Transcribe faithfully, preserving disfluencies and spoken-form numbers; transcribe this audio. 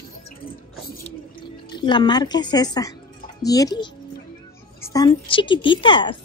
La marca es esa, Yeti. Están chiquititas.